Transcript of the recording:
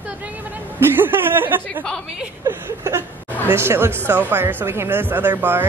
Still drinking, but she call me. This shit looks so fire. So we came to this other bar.